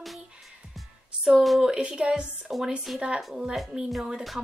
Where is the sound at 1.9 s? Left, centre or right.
Right.